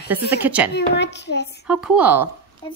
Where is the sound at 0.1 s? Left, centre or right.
Centre.